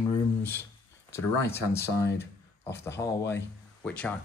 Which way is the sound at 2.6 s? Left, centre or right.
Centre.